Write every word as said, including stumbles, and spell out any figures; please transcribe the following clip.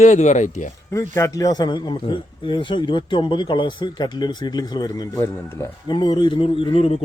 ഏത് വെറൈറ്റിയാ? ഇത് കാറ്റ്ലിയാസ് ആണ്. നമുക്ക് ഏകദേശം ഇരുപത്തി ഒമ്പത് കളേഴ്സ് കാറ്റ്ലിയ സീഡ്ലിങ്സിൽ വരുന്നുണ്ട്. വരുന്നുണ്ടല്ലേ? നമ്മൾ ഒരു ഇരുന്നൂറ് ഇരുന്നൂറ് രൂപ.